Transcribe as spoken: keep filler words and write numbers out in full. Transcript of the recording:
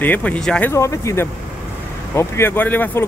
Tempo, a gente já resolve aqui, né? Vamos primeiro agora, ele vai falou.